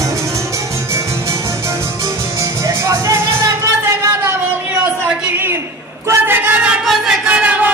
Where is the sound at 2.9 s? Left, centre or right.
Right.